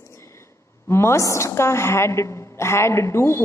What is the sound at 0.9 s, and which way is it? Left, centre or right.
A woman's voice, left.